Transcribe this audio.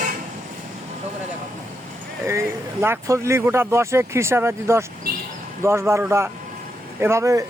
এই নাক ফজলি গোটা 10, খিরসাপাতি 10-12টা এভাবে।